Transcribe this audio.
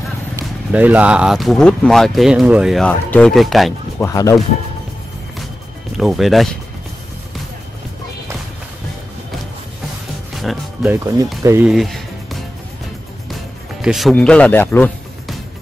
Đây là thu hút mọi cái người chơi cây cảnh của Hà Đông đổ về đây. Đấy, đây có những cây sung rất là đẹp luôn.